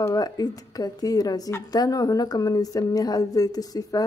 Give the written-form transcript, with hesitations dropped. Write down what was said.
فوائد كثيرة جدا، وهناك من يسميها زيت الشفاء.